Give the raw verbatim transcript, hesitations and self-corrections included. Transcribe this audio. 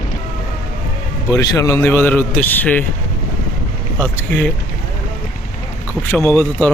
বরিশাল নন্দীবাজারের উদ্দেশ্যে আজকে খুব সম্ভবত।